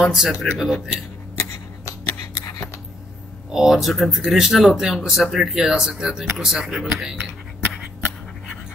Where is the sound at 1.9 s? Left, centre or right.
Left.